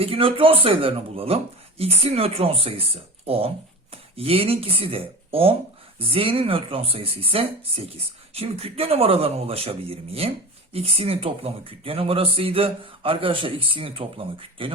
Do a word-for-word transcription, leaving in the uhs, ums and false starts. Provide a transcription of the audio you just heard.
Peki nötron sayılarını bulalım. X'in nötron sayısı on, Y'ninkisi de on, Z'nin nötron sayısı ise sekiz. Şimdi kütle numaralarına ulaşabilir miyim? X'inin toplamı kütle numarasıydı. Arkadaşlar, X'inin toplamı kütle